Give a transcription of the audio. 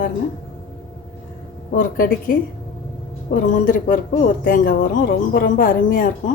பாருங்க, ஒரு கடிக்கு ஒரு முந்திரி பருப்பு, ஒரு தேங்காய் வரும். ரொம்ப ரொம்ப அருமையாக இருக்கும்.